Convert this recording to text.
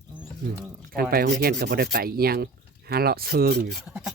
คันไปโรงเรียนก็บ่ได้ไปอิหยัง หาเลาะเซิงอยู่